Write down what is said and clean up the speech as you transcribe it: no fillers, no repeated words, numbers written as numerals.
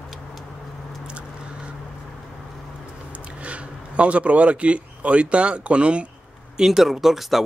Vamos a probar aquí ahorita con un interruptor que está